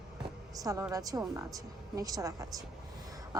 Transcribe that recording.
সালোয়ার আছে, ওড়না আছে। নেক্সটটা দেখাচ্ছি।